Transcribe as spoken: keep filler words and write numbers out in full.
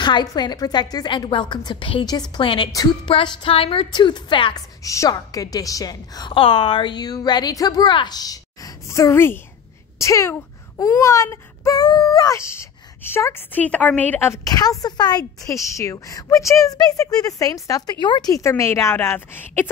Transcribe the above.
Hi, Planet Protectors, and welcome to Paige's Planet Toothbrush Timer Tooth Facts Shark Edition. Are you ready to brush? Three, two, one, brush! Sharks' teeth are made of calcified tissue, which is basically the same stuff that your teeth are made out of. It's